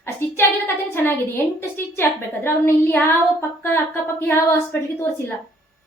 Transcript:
ಆ ಸ್ಟಿಚ್ ಆಗಿರೋ ಕಥೆ ಚೆನ್ನಾಗಿದೆ. 8 ಸ್ಟಿಚ್ ಹಾಕ್ಬೇಕಾದ್ರೆ ಅವ್ರನ್ನ ಇಲ್ಲಿ ಯಾವ ಅಕ್ಕಪಕ್ಕ ಯಾವ ಹಾಸ್ಪಿಟ್ಲಿಗೆ ತೋರಿಸಿಲ್ಲ.